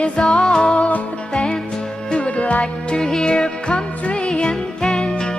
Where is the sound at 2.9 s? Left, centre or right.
Centre.